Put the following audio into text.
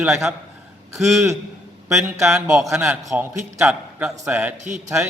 อะไรครับ คือเป็นการบอกขนาดของพิกัดกระแสที่ใช้